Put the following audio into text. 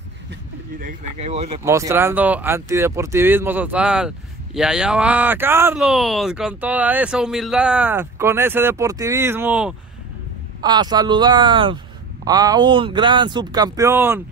Mostrando antideportivismo total. Y allá va Carlos con toda esa humildad, con ese deportivismo, a saludar a un gran subcampeón.